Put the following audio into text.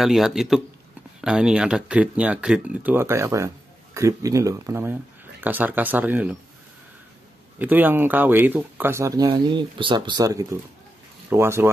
Lihat itu, nah ini ada gridnya, grid itu kayak apa ya? Grip ini loh, apa namanya? Kasar-kasar ini loh. Itu yang KW itu kasarnya ini besar-besar gitu. Ruas-ruas.